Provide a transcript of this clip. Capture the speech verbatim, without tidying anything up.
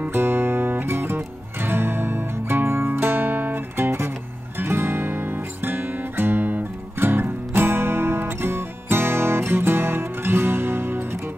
(no speech)